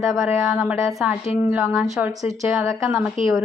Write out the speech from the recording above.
എന്താ പറയുക, നമ്മുടെ satin long and short stitch അതൊക്കെ നമുക്ക് ഈ ഒരു